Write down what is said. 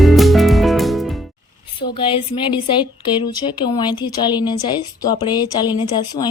So guys, મેં decide કર્યું છે કે હું અહીંથી ચાલીને જઈશ, તો આપણે ચાલીને જઈશું.